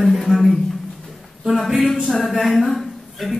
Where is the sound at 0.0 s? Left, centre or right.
Centre.